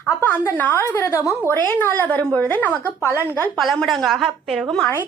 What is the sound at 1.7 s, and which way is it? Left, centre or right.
Speech, left.